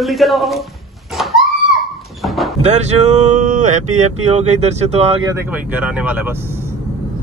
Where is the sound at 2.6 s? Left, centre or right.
Right.